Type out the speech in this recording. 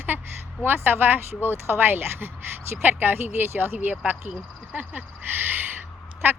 Moi, ça va, je vais au travail là. Je suis prête à arriver, je suis arrivé au parking. ทัก